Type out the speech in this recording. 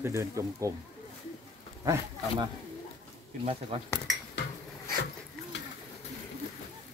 คือเดินจงกรม เอามา ขึ้นมาซะก่อน